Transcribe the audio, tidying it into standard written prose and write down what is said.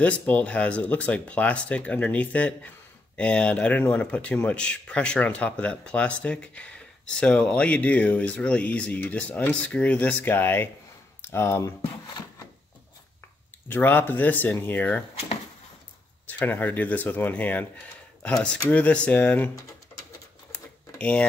This bolt has, it looks like plastic underneath it, and I didn't want to put too much pressure on top of that plastic. So all you do is really easy. You just unscrew this guy, drop this in here. It's kind of hard to do this with one hand. Screw this in, and